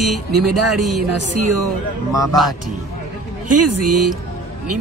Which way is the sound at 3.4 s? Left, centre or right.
Right.